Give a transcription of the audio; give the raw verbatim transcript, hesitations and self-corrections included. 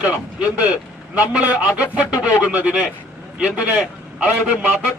എന്ത്? നമ്മൾ അകപ്പെട്ടു പോകുന്നതിനെ. എന്തിനെ? അതായത് മത.